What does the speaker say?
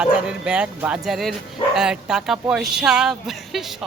বাজারের ব্যাগ, বাজারের টাকা পয়সা।